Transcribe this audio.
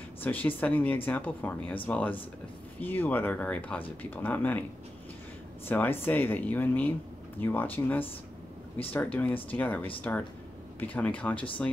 So she's setting the example for me, as well as a few other very positive people, not many. So I say that you and me, you watching this, we start doing this together. We start becoming consciously